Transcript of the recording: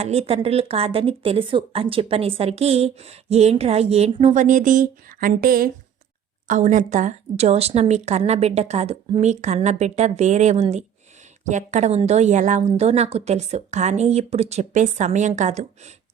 తల్లిదండ్రులు కాదని తెలుసు అని చెప్పనేసరికి, ఏంట్రా ఏంటి నువ్వనేది అంటే, అవునత్త, జ్యోత్స్న మీ కన్న బిడ్డ కాదు, మీ కన్న బిడ్డ వేరే ఉంది. ఎక్కడ ఉందో ఎలా ఉందో నాకు తెలుసు, కానీ ఇప్పుడు చెప్పే సమయం కాదు.